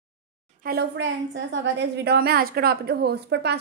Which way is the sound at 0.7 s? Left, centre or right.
Right.